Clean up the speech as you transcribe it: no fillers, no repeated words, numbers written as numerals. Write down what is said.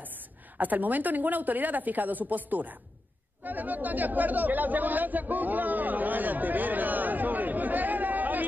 Hasta el momento ninguna autoridad ha fijado su postura. ¿Ustedes no están de acuerdo? ¡Que la seguridad se cumpla!